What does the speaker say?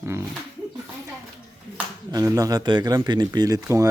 Ano lang ka, TechRam, pinipilit ko nga.